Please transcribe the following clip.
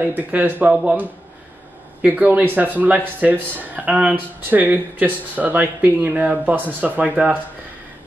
Because, well, one, your girl needs to have some laxatives, and two, just like being in a bus and stuff like that.